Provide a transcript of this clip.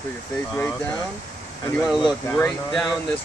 Put your face right down, and you want to look right down this